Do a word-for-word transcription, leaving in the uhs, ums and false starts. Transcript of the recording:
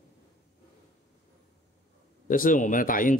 这是我们的打印。